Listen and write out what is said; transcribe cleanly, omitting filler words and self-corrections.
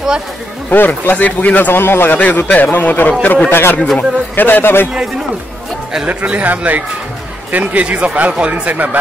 4। Class 8 पुगिन्जेलसम्म नलगा त यो जुत्ता। हेर्न, म तेरो खुट्टा काटिदिन्छु म। यता यता भाइ। I literally have like 10 kgs of alcohol inside my bag.